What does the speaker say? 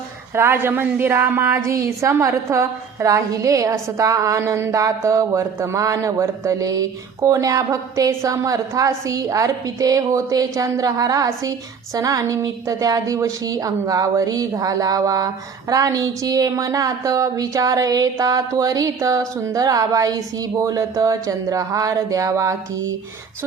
राजमंदिरा माझी समर्थ राहिले असता आनंदात वर्तमान वर्तले. कोण्या भक्ते समर्थासी अर्पिते होते चंद्रहारासी सणानिमित्त त्या दिवशी अंगावरी घालावा. राणीची मनात विचार येता त्वरित सुंदराबाईसी बोलत चंद्रहार द्यावा की.